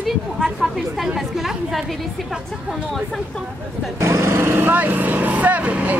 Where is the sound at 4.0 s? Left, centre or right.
Right.